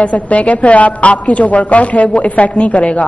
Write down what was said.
सकते हैं कि फिर आपकी जो वर्कआउट है वो इफेक्ट नहीं करेगा।